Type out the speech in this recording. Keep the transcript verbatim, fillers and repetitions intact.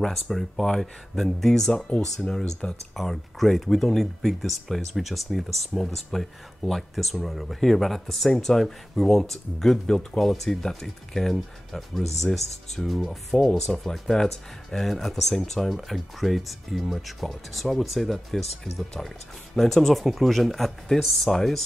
Raspberry Pi, then these are all scenarios that are great. We don't need big displays, we just need a small display like this one right over here. But at the same time, we want good build quality that it can uh, resist to a fall or something like that, and at the same time, a great image quality. So I would say that this is the target. Now, in terms of conclusion, at this size,